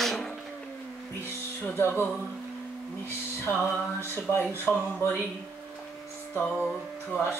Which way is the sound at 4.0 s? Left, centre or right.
Left.